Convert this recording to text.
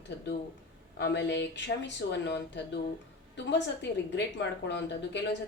ಆಮೇಲೆ ಕ್ಷಮಿಸು ಅನ್ನುವಂಥದ್ದು, ತುಂಬ ಸತಿ ರಿಗ್ರೆಟ್ ಮಾಡ್ಕೊಳ್ಳೋವಂಥದ್ದು, ಕೆಲವೊಂದು ಸತಿ.